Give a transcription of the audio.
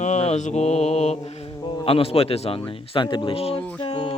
Нас Ану, спойте за нею, станьте ближче.